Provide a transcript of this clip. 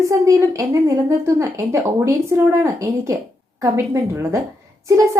പ്രതിസന്ധിയിലും എന്നെ നിലനിർത്തുന്ന എന്റെ ഓഡിയൻസിനോടാണ് എനിക്ക് കമ്മിറ്റ്മെന്റ് ഉള്ളത്. ചില